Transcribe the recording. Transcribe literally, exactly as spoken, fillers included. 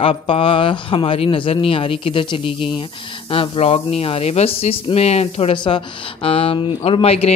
आपा हमारी नज़र नहीं आ रही, किधर चली गई हैं, व्लॉग नहीं आ रहे। बस इसमें थोड़ा सा और माइग्रेन।